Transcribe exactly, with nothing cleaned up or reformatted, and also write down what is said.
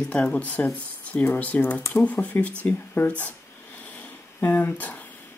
I would set zero zero two for fifty hertz, and